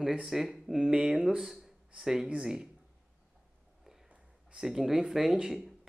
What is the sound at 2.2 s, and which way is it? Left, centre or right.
Speech, right.